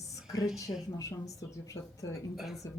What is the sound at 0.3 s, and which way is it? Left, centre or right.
Speech, left.